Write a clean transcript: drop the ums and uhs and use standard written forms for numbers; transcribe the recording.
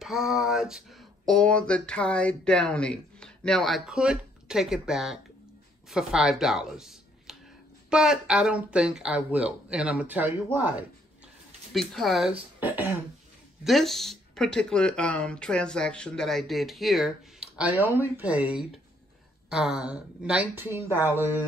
Pods or the Tide Downy. Now, I could take it back for $5, but I don't think I will. And I'm going to tell you why. Because this particular transaction that I did here, I only paid $19.